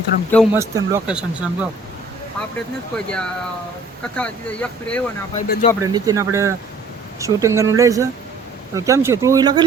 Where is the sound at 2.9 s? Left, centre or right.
Centre.